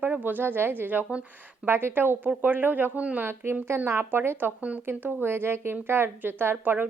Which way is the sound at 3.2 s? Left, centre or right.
Right.